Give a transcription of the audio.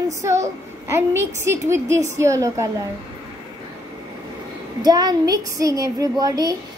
And mix it with this yellow color. Done mixing, everybody.